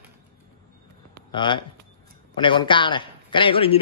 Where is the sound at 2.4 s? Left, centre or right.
Centre.